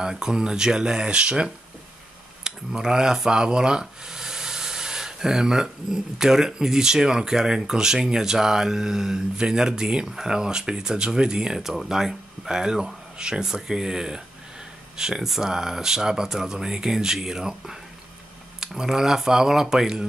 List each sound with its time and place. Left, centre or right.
0.0 s speech: centre
18.8 s speech: centre